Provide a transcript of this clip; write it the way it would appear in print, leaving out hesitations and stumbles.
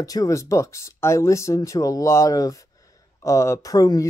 Two of his books. I listen to a lot of pro